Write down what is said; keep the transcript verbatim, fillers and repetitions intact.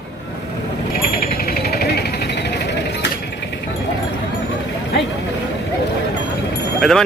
పెద్దమా.